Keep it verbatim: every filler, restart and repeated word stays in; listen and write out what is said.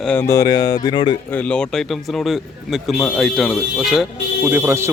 എന്താ പറയുക, ഇതിനോട് ലോട്ട് ഐറ്റംസിനോട് നിൽക്കുന്ന ഐറ്റമാണിത്. പക്ഷേ പുതിയ ഫ്രഷ്.